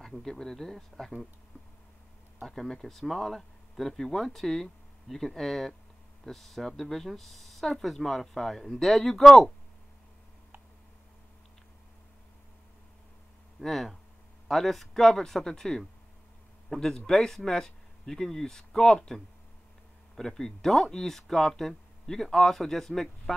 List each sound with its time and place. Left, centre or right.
0.0 s speech: centre
2.4 s speech: centre
13.6 s speech: centre